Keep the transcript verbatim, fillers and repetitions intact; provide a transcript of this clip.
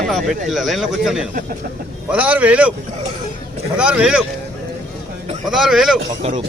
పెట్టి లైన్లోకి వచ్చాను నేను. పదహారు వేలు, పదహారు వేలు, పదహారు వేలు. ఒక్కరు.